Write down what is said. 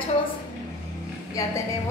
Ya tenemos.